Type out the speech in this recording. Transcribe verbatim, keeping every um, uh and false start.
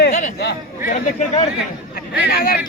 तीन हजार.